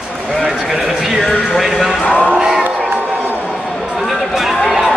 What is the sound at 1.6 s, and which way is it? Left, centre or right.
Speech, centre.